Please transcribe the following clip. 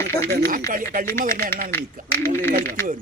ആ കള്ളിമ വരുന്ന എണ്ണാണ് നീക്കുക. കളിക്ക് വരും.